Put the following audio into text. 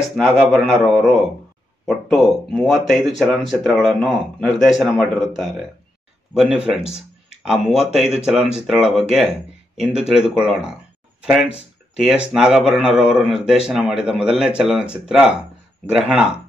S ನಾಗಾಭರಣರವರು ಒಟ್ಟು 35 ಚಲನಚಿತ್ರಗಳನ್ನು ನಿರ್ದೇಶನ ಮಾಡಿರುತ್ತಾರೆ. ಬನ್ನಿ ಫ್ರೆಂಡ್ಸ್, ಆ 35 ಚಲನಚಿತ್ರಗಳ ಬಗ್ಗೆ ಇಂದು ತಿಳಿದುಕೊಳ್ಳೋಣ. Friends, TS. ನಾಗಾಭರಣರವರು ನಿರ್ದೇಶನ ಮಾಡಿದ ಮೊದಲನೇ ಚಲನಚಿತ್ರ ಗ್ರಹಣ.